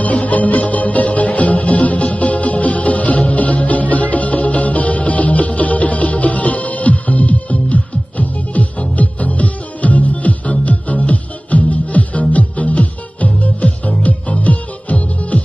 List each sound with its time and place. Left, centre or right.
0.0 s music: left